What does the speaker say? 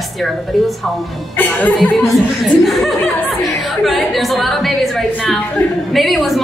Last year, everybody was home. A lot of babies. Right? There's a lot of babies right now. Maybe it was.